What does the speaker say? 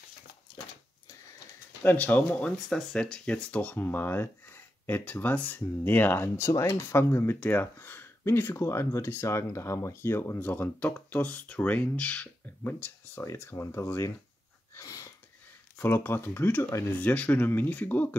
Dann schauen wir uns das Set jetzt doch mal etwas näher an. Zum einen fangen wir mit der Minifigur an, würde ich sagen. Da haben wir hier unseren Doctor Strange. Moment, so, jetzt kann man besser sehen. Voller Pracht und Blüte, eine sehr schöne Minifigur.